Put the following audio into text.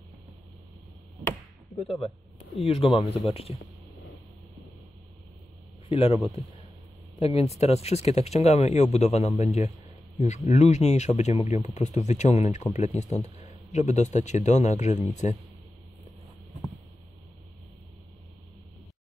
I gotowe. I już go mamy, zobaczcie. Chwila roboty. Tak więc teraz wszystkie tak ściągamy i obudowa nam będzie już luźniejsza. Będziemy mogli ją po prostu wyciągnąć kompletnie stąd, żeby dostać się do nagrzewnicy.